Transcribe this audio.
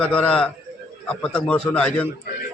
દ્વારા આ પતંગ મહોત્સવનું આયોજન.